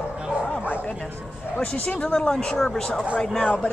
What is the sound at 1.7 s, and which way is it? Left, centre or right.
Speech, left.